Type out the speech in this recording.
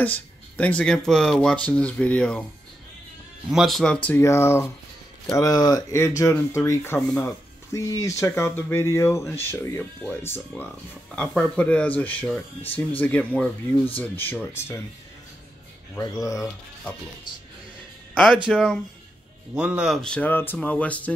Thanks again for watching this video. Much love to y'all. Got a Air Jordan 3 coming up. Please check out the video and show your boy some love. I'll probably put it as a short. It seems to get more views and shorts than regular uploads. Alright, y'all. One love. Shout out to my Western.